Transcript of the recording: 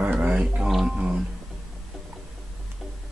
Right, go on, go on.